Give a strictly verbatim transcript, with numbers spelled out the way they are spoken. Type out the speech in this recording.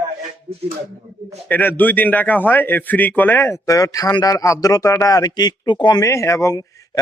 এটা দুই দিন রাখা হয় এই ফ্রি কলে, তো ঠান্ডার আর্দ্রতাটা আর কি একটু কমে এবং।